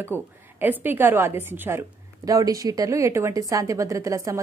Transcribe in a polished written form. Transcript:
SP గారు ఆదేశించారు. Rowdy షీటర్లు ఎటువంటి శాంతి భద్రతల సమస్య.